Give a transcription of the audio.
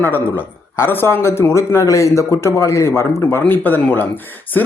நடந்துள்ளது. அரசாங்கத்தின் உறுப்பினர்களை இந்த குற்றவாளிகளை வர்ணிப்பதன் மூலம்.